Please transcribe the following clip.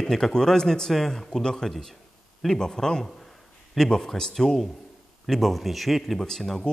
Никакой разницы, куда ходить. Либо в храм, либо в костел, либо в мечеть, либо в синагогу.